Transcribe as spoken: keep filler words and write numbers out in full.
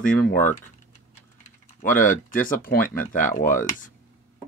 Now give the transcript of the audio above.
Even work. What a disappointment that was.